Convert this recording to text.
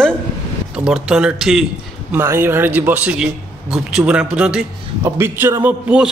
ତ ବର୍ତ୍ତମାନ ଏଠି ମାଇଁ ଭାଣିଜୀ ବସିକି ଗୁପଚୁପ ରାମ୍ପୁଛନ୍ତି ଆଉ ବିଚରା ମୋ ପୁଅ।